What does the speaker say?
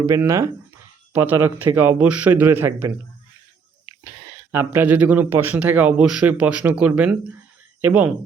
না, প্রতারক থেকে অবশ্যই দূরে থাকবেন। আপনার যদি কোনো প্রশ্ন থাকে অবশ্যই প্রশ্ন করবেন এবং।